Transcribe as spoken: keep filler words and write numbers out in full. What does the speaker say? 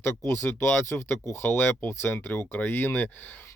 Таку ситуацію, в таку халепу в центрі України.